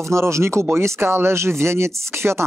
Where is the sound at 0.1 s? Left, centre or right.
Right.